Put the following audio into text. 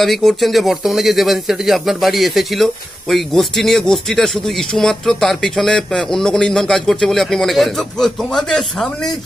দাবি করছেন যে বর্তমানে যে দেবাশিস চ্যাটার্জি আপনার বাড়ি এসেছিল ওই গোষ্ঠী নিয়ে, গোষ্ঠীটা শুধু ইস্যু মাত্র, তার পিছনে অন্য কোনো ইন্ধন কাজ করছে বলে আপনি মনে করেন? তোমাদের সামনেই।